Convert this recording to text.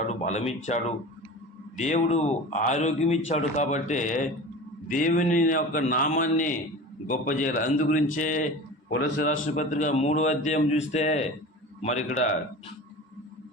బలమిచ్చాడు, దేవుడు ఆరోగ్యం ఇచ్చాడు. కాబట్టి దేవుని యొక్క నామాన్ని గొప్ప చేయాలి. అందుగురించే కొలొస్సీ రాసిన పత్రిక 3వ అధ్యాయం చూస్తే మరి ఇక్కడ.